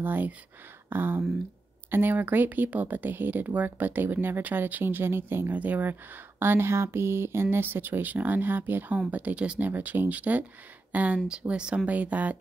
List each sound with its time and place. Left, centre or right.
0.0 s speech: right
9.0 s speech: centre
9.7 s speech: right